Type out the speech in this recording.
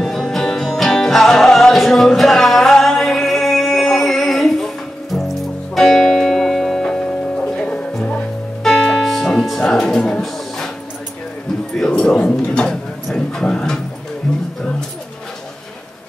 About your life. Sometimes you feel lonely and cry in the dark.